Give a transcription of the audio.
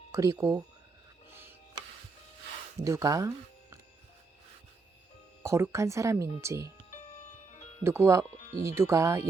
그리고 누가 거룩한 사람인지, 누가.